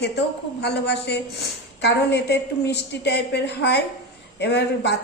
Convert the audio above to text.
খেতেও খুব ভালোবাসে, কারণ এটা একটু মিষ্টি টাইপের হয়। এবার।